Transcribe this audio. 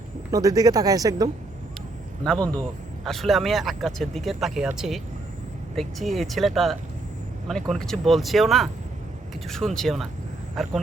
নদীর দিকে তাকায় আছে একদম। না বন্ধু, আসলে আমি আকাশের দিকে তাকিয়ে আছি, দেখছি এই ছেলেটা মানে কোনো কিছু বলছেও না, কিছু শুনছেও না, আর কোন।